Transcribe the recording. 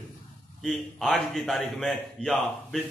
कि आज की तारीख में या।